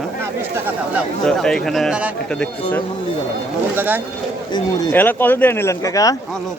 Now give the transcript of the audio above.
তো এইখানে একটা দেখতেছে। কোন জায়গায়? এলা কত দিয়ে নিলেন কাকা?